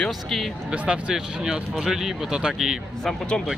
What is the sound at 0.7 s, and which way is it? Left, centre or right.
Speech, centre.